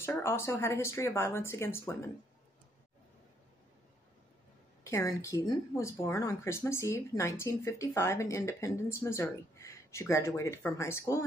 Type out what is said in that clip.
Also had a history of violence against women. Karen Keeton was born on Christmas Eve, 1955 in Independence, Missouri. She graduated from high school.